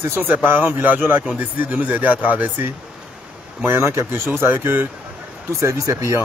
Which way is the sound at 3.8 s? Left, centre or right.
Right.